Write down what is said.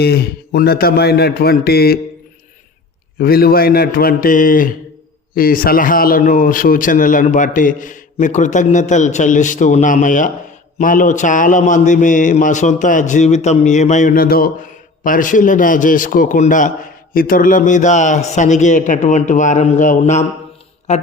ఉన్నతమైనటువంటి విలువైనటువంటి ఈ సలహాలను, సూచనలను బట్టి మీ కృతజ్ఞతలు చెల్లిస్తూ ఉన్నామయ్యా. మాలో చాలామంది మా సొంత జీవితం ఏమై ఉన్నదో పరిశీలన చేసుకోకుండా ఇతరుల మీద సనిగేటటువంటి వారంగా ఉన్నాం.